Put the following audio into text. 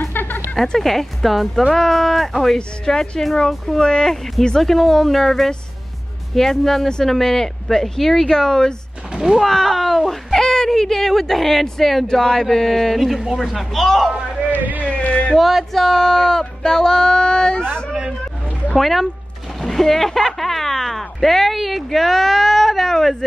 That's okay. Dun, dun, dun. Oh, he's stretching real quick. He's looking a little nervous. He hasn't done this in a minute, but here he goes. Whoa! And he did it with the handstand diving. Let me do it one more time. Oh! What's up, fellas? Point him. Yeah! There you go. That was